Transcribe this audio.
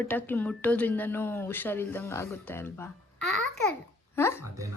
ಪಟಾಕಿ ಮುಟ್ಟೋದ್ರಿಂದನೂ ಹುಷಾರಿಲ್ದಂಗೆ ಆಗುತ್ತೆ ಅಲ್ವಾ? ಆಗಲ್ಲ. ಅದೇನ.